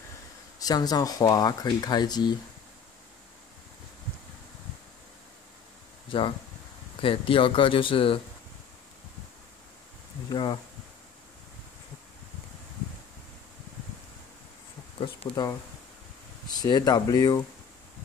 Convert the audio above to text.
向上滑可以开机。这样，OK，第二个就是，等一下，focus 不到，斜 W。